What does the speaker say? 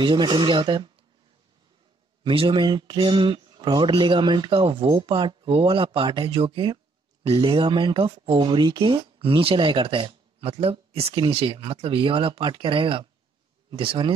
मीजोमेट्रियम क्या होता है? Mesometrium broad ligament का वो पार्ट, वो वाला पार्ट है जो कि ligament of ovary के नीचे लाया करता है, मतलब इसके नीचे, मतलब ये वाला पार्ट क्या रहेगा, this one.